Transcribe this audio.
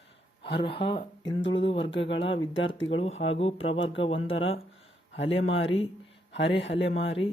ಅರ್ಹ ಹಿಂದುಳಿದ ವರ್ಗಗಳ ವಿದ್ಯಾರ್ಥಿಗಳು ಹಾಗೂ ಪ್ರವರ್ಗ 1ರ ಅಲೆಮಾರಿ, ಅರೆ ಅಲೆಮಾರಿ.